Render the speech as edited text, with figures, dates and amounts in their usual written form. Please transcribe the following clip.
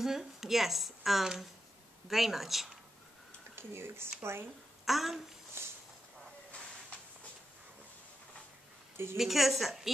Yes, very much. Can you explain? Because,